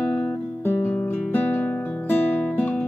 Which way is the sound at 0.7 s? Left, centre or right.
Left.